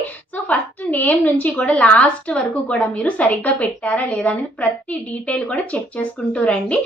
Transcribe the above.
So first name నుంచి కూడా last వరకు కూడా మీరు సరిగ్గా పెట్టారా లేదా అనేది ప్రతి డీటెయిల్ కూడా చెక్ చేసుకుంటూ రండి.